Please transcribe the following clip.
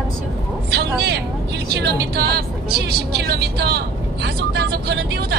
성림 1km 앞 70km 과속 단속하는 디오다.